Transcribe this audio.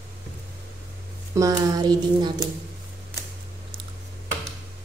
Ma-reading natin.